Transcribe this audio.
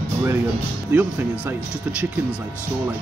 Really good. The other thing is, it's just the chicken's so